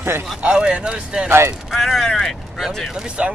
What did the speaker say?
Oh wait, another stand up. All right. Let me start.